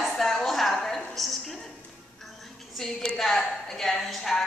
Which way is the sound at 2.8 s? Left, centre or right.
Centre.